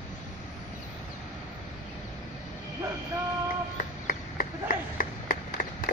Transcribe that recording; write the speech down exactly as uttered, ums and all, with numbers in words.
Gerak.